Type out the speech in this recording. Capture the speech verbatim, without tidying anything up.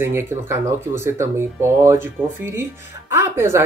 Aqui no canal que você também pode conferir. Apesar